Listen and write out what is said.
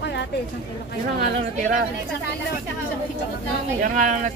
Kay ate, isang kilo kayo. Yan ang nga lang natira. Yan nga lang natira.